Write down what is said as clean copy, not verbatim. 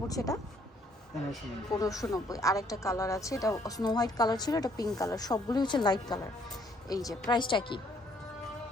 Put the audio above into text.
পড়ছে এটা 1590। আর একটা কালার আছে, এটা snow white colour ছিল, এটা পিঙ্ক কালার, সবগুলোই হচ্ছে লাইট কালার। এই যে প্রাইসটা কি?